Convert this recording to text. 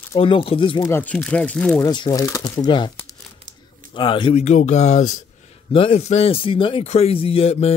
Oh, no, because this one got 2 packs more. That's right. I forgot. All right, here we go, guys. Nothing fancy, nothing crazy yet, man.